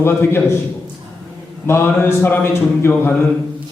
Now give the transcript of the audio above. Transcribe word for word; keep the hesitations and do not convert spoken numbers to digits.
되게 하시고 많은 사람이 존경하는.